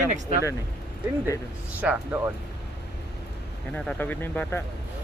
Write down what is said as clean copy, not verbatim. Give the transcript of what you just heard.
Next stop? Ulan eh. Hindi. Siya, doon. Yan na, tatawid na yung bata.